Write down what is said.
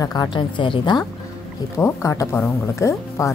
Cotton sari தான் இப்போது காட்ட போகிறோம் உங்களுக்கு.